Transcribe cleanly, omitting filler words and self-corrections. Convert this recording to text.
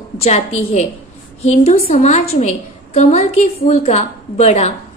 जाती है। हिंदू समाज में कमल के फूल का बड़ा।